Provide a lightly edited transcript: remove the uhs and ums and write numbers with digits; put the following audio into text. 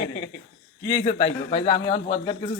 কি হয়েছে তাই কয় যে আমি এখন পথঘাট কিছু।